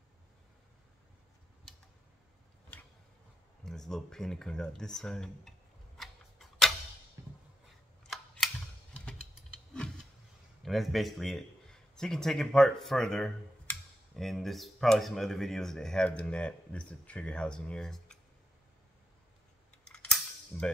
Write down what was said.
And this little pin that comes out this side. And that's basically it. So you can take it apart further, and there's probably some other videos that have done that. This is the trigger housing here. But